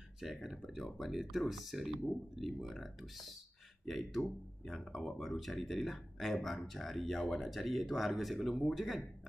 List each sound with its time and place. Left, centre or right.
0.2 s speech: centre